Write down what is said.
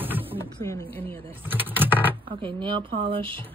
Me planning any of this. Okay, nail polish.